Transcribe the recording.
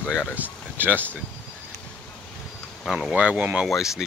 I gotta adjust it. I don't know why I want my white sneakers.